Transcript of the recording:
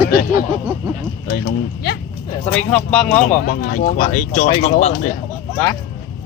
ត្រីក្នុង ត្រីក្នុងបឹងហ្មងបង បឹងឯងខ្វះអីចោះក្នុងបឹងនេះ បាទ។